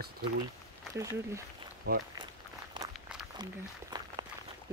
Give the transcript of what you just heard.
C'est très joli. Très joli. Ouais. Regarde.